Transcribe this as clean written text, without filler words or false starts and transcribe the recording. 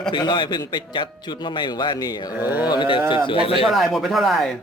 เพิ่งน้อยเพิ่งไปจัดชุดมาใหม่หมู่บ้านนี่โอ้มีแต่สวยๆ หมดไปเท่าไหร่หมดไปเท่าไหร่